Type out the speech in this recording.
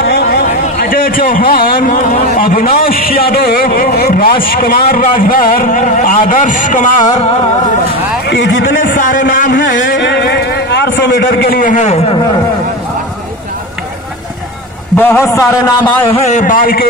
अजय चौहान, अविनाश यादव, राजकुमार राजभर, आदर्श कुमार, ये जितने सारे नाम हैं 400 मीटर के लिए है। बहुत सारे नाम आए हैं बाल के।